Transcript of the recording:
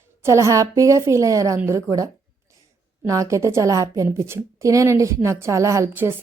చాలా హ్యాపీగా ఫీల్ అయ్యారు అందరూ కూడా. నాకైతే చాలా హ్యాపీ అనిపించింది. తినేనండి నాకు చాలా హెల్ప్ చేసింది.